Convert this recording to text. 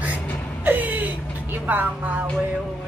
Qué mamá, huevo.